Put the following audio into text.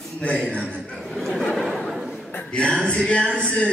እምባዬን አመጣው። ቢያንስ ቢያንስ።